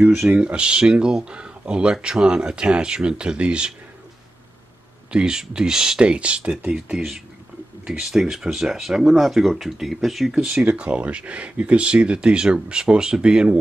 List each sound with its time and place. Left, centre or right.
0.4 s speech: right
5.1 s speech: centre
6.9 s speech: centre
10.3 s speech: centre
10.7 s speech: right